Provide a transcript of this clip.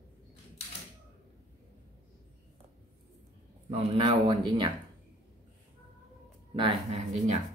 Màu nâu hình chữ nhật. Đây, hình chữ nhật.